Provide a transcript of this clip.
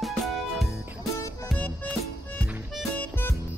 (no speech)